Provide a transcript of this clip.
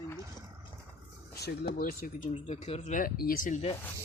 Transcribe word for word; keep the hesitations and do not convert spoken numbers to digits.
Bu şekilde boya sökücümüzü döküyoruz ve yeşil de.